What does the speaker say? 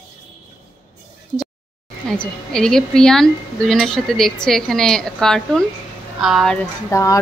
আচ্ছা, এদিকে প্রিয়ান দুজনের সাথে দেখছে এখানে কার্টুন, আর দারুণ।